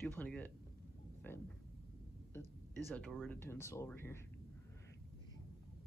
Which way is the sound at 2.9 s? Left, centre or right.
Centre.